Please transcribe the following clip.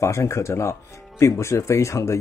乏善可陈啊，并不是非常的。